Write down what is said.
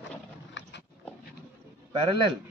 Parallel.